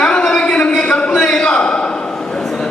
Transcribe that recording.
ಜ್ಞಾನದ ಬಗ್ಗೆ ನಮಗೆ ಕಲ್ಪನೆ ಇಲ್ಲ.